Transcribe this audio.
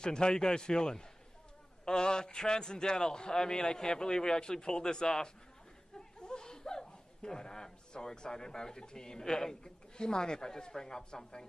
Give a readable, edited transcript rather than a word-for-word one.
How you guys feeling? Transcendental. I mean, I can't believe we actually pulled this off. God, I'm so excited about the team. Yeah. Hey, do you mind if I just bring up something?